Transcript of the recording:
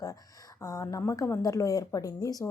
ఒక నమ్మకం అందరిలో ఏర్పడింది. సో.